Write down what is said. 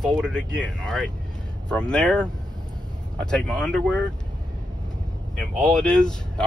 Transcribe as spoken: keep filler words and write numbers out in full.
Fold it again, all right? From there, I take my underwear, and all it is, I